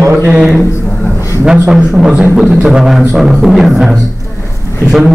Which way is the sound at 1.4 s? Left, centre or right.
Centre.